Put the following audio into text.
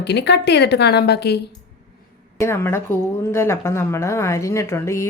ഇനി കട്ട് ചെയ്തിട്ട് കാണാൻ ബാക്കി. നമ്മുടെ കൂന്തലപ്പം നമ്മൾ അരിഞ്ഞിട്ടുണ്ട്. ഈ